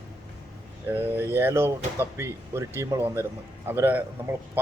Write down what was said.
ഏലോ ഒക്കെ തപ്പി ഒരു ടീമുകൾ വന്നിരുന്നു. അവരെ നമ്മൾ.